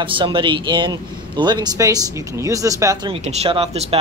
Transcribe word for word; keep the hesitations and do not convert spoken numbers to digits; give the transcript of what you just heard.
Somebody in the living space, you can use this bathroom, you can shut off this bathroom.